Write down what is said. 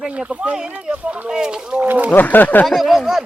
โล